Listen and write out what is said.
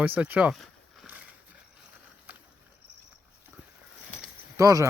Гусачок. Тоже.